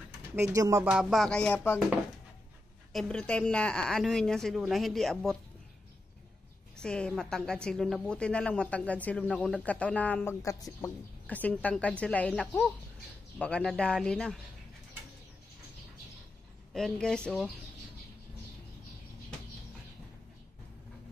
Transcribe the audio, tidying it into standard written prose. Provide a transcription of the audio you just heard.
Medyo mababa, kaya pag every time na aanuhin niya si Luna, hindi abot. Kasi matangkad si Luna. Buti na lang matangkad si Luna. Kung nagkataon na magkasing tangkad sila, ay naku, baka nadali na. Ayan guys, oh.